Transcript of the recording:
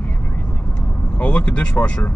Oh, look, a dishwasher.